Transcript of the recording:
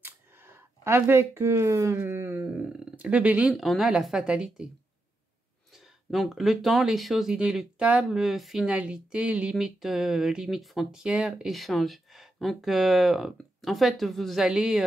Avec le Belline, on a la fatalité. Donc, le temps, les choses inéluctables, finalité, limite, limite frontière, échange. Donc, en fait, vous allez...